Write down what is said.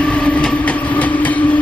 (no speech)